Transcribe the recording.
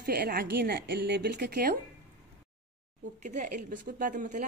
في العجينة اللي بالكاكاو. وبكده البسكوت بعد ما طلع.